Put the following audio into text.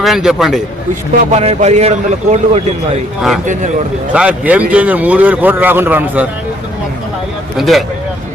అని చెప్పండి. పుష్ప 1700 కోట్లు కొట్టింది మరి. గేమ్ చేంజర్ కొడుతుంది? Sir, game changer 3000 కోట్లు రాకుండా రాను సార్, అంతే.